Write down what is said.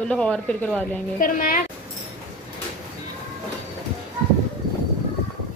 लाहौर फिर करवा लेंगे। फिर मैं।